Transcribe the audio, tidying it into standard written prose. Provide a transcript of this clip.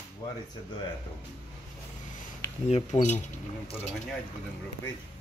Вариться до этого. Я понял. Будемо подганяти, будемо робити.